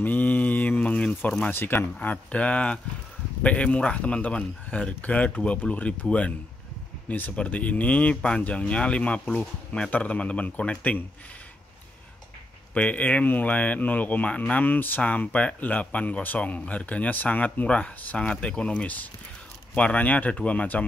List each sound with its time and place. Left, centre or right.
0.0 s mantra: left
1.5 s speech: left
12.7 s speech: centre